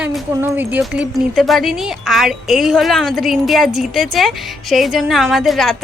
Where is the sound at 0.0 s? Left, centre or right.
Centre.